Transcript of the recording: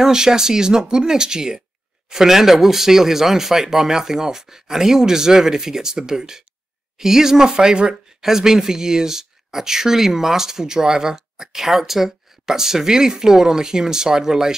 Chassis is not good next year. Fernando will seal his own fate by mouthing off, and he will deserve it if he gets the boot. He is my favourite, has been for years, a truly masterful driver, a character, but severely flawed on the human side.